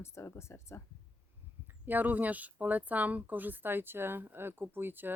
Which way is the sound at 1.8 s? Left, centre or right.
Right.